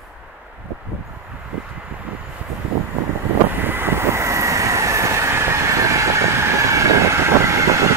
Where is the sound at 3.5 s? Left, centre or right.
Right.